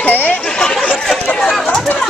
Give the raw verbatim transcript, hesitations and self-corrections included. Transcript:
Pit.